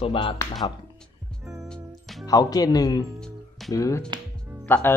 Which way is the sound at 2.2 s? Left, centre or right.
Left.